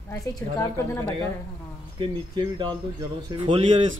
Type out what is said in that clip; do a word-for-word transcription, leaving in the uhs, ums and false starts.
ऐसे ही छिड़काव कर देना बेटर है। हाँ, उसके नीचे भी डाल दो, जड़ों से भी। फोलियर।